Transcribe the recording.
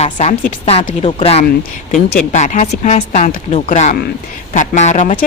าท 30 สตางค์ต่อกิโลกรัม ถึง7บาท55 สตางค์ต่อกิโลกรัม ถัดมาเรามาเช็ค